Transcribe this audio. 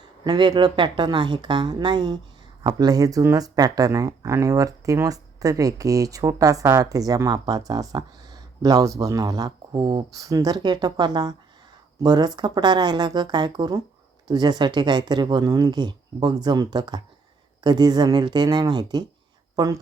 आणि वेगळं पॅटर्न आहे का? नाही, आपलं हे जुनंच पॅटर्न आहे. आणि वरती मस्तपैकी छोटासा त्याच्या मापाचा असा ब्लाऊज बनवला. खूप सुंदर गेटअप आला. बरंच कपडा राहिला गं, काय करू? तुझ्यासाठी काहीतरी बनवून घे, बघ जमतं का. कधी जमेल ते नाही माहिती, पण.